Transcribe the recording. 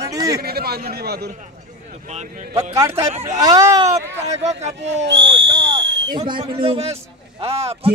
5 minute की बात और। पग काटता है, पकड़, आप काएगो काबू या। इस बार मीनू। बस हाँ।